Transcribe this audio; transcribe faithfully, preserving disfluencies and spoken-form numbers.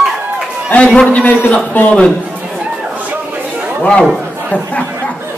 Ed, what did you make of that performance? Wow.